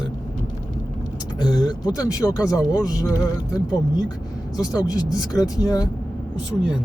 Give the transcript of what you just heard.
Potem się okazało, że ten pomnik został gdzieś dyskretnie usunięty.